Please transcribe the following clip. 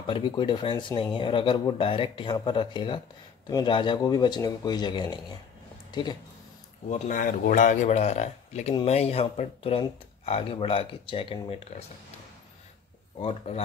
पर भी कोई डिफेंस नहीं है, और अगर वो डायरेक्ट यहाँ पर रखेगा तो मैं राजा को भी बचने को कोई जगह नहीं है। ठीक है, वो अपना घोड़ा आगे बढ़ा रहा है, लेकिन मैं यहाँ पर तुरंत आगे बढ़ा के check and met कर सकता हूँ और।